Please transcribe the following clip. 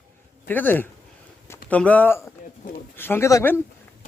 ঠিক আছে, তোমরা সঙ্গে থাকবেন।